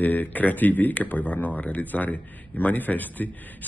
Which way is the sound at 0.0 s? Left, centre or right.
Left.